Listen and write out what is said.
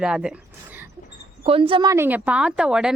கொஞ்சமாக நீங்கள் பார்த்த உடனே.